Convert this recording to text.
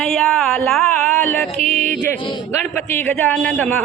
લાલ કી જય, ગણપતિ ગજાનંદ.